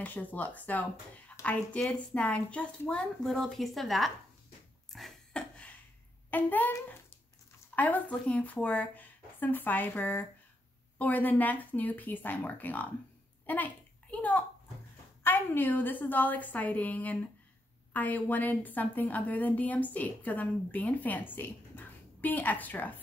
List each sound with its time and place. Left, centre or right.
0.0 s a woman's voice: left
3.3 s a woman's voice: centre
5.3 s a sound: centre
6.3 s a woman's voice: left